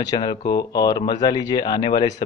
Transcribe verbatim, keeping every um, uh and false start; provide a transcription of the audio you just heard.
Channel को और मज़ा लीजिए आने वाले।